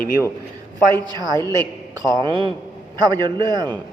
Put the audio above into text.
รีวิว ไฟฉายเหล็กของภาพยนตร์เรื่อง